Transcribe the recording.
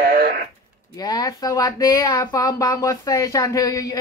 Yes, สวัสดี From บางมด Station to